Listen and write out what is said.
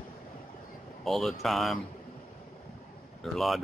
All the time. They're allowed.